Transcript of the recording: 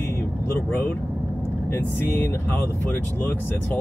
Little road and seeing how the footage looks. It's